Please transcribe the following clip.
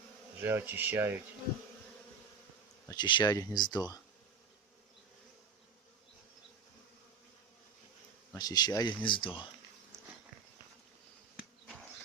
Вже очищають. Очищають гніздо. Очищають гніздо.